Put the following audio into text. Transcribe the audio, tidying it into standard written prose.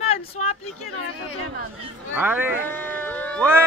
Sois impliqué dans la photo. Allez. Ouais.